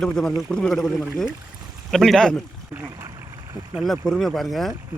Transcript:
கட்டுப்படுத்த மருந்து, குருத்து கட்டுப்படுத்த மருந்து. கட் பண்ணிட்டா? நல்லா பொறுமையாக பாருங்கள்.